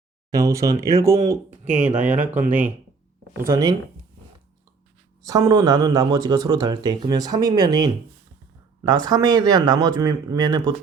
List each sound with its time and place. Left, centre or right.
0.3 s speech: centre
1.6 s speech: right
3.3 s speech: centre
5.2 s speech: centre